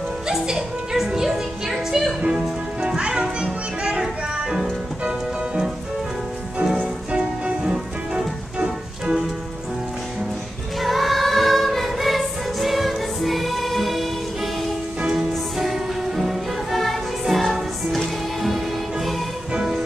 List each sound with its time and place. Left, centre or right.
0.3 s music: centre
2.2 s music: centre
5.0 s music: right
6.8 s music: right
7.7 s organ: centre
10.8 s music: centre